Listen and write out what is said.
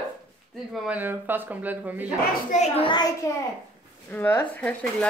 Sieht man meine fast komplette Familie. Hashtag like. Was? Hashtag.